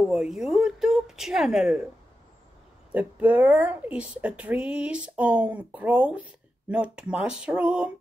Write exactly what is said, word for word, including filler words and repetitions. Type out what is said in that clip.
Our YouTube channel. The pearl is a tree's own growth, not mushroom.